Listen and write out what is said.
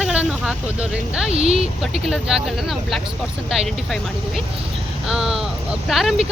ಗಳನ್ನು ಹಾಕೋದ್ರಿಂದ ಈ ಪರ್ಟಿಕ್ಯುಲರ್ ಜಾಗಗಳನ್ನ ನಾವು ಬ್ಲ್ಯಾಕ್ ಸ್ಪಾಟ್ಸ್ ಅಂತ ಐಡೆಂಟಿಫೈ ಮಾಡಿದ್ದೀವಿ. ಪ್ರಾರಂಭಿಕ.